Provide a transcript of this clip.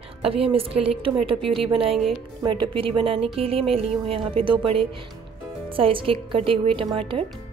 अभी हम इसके लिए एक टोमेटो प्यूरी बनाएंगे। टोमेटो प्यूरी बनाने के लिए मैं ली हूँ यहाँ पे 2 बड़े साइज़ के कटे हुए टमाटर।